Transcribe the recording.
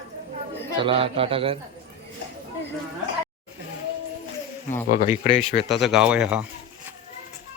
चला, टाटा कर. हा बघा, इकडे श्वेताचं गाव आहे हा.